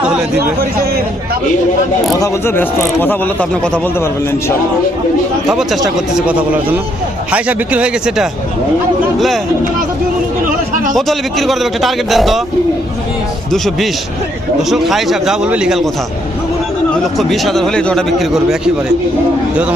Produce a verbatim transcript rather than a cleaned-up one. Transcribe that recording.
হলে দিবে। কথা বলতে ব্যস্ত, আর কথা বললে তো আপনি কথা বলতে পারবেন না ইনশাল্লাহ। তারপর চেষ্টা করতেছি কথা বলার জন্য। হাই সাহেব, বিক্রি হয়ে গেছে এটা? লে, কত হলে বিক্রি করে দেবে? একটা টার্গেট দেন তো। দুশো বিশ। দর্শক, হাই সাহেব যা বলবে লিগাল কথা। দুই লক্ষ বিশ হাজার হলে এই জোড়াটা বিক্রি করবে একেবারে। যেহেতু।